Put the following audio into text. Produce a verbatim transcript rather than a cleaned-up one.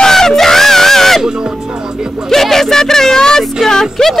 Mulți ani! Câte să trăiască! Câte